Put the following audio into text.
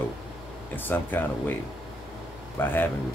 in some kind of way by having.